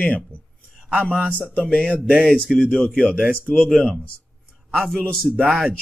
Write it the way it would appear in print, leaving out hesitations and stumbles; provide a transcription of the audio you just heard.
Tempo. A massa também é 10, que ele deu aqui, ó, 10 quilogramas. A velocidade.